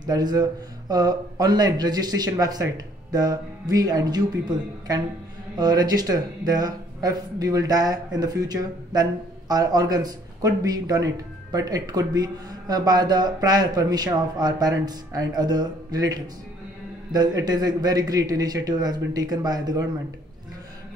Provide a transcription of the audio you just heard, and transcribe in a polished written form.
That is a online registration website. The we and you people can register the if we will die in the future, then our organs could be donated, but it could be by the prior permission of our parents and other relatives. It is a very great initiative that has been taken by the government.